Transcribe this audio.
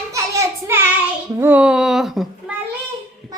వచ్చినాయి. ఓ. మళ్ళీ.